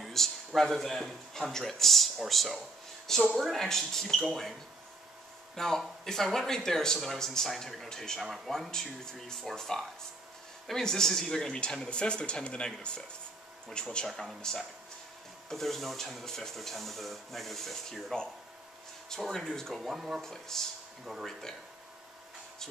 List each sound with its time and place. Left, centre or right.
0.0 s a sound: centre
0.6 s speech: centre
5.6 s speech: centre
14.0 s speech: centre
19.3 s speech: centre
20.2 s speech: centre
21.0 s speech: centre
21.3 s speech: centre